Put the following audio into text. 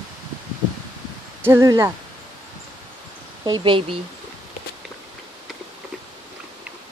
Tallulah. Hey, baby.